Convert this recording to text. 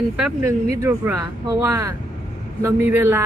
แป๊บหนึ่งมิดโดบราเพราะว่า เรามีเวลา